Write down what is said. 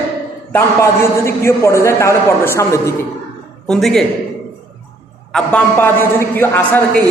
ডান পা দিয়ে যদি কেউ পড়ে যায় তাহলে পড়বে সামনের দিকে, কোন দিকে? আর বাম পা দিয়ে যদি কেউ আসারকে।